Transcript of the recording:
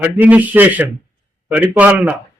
Administration పరిపాలన.